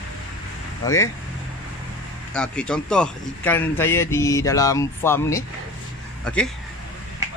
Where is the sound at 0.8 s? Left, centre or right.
Centre.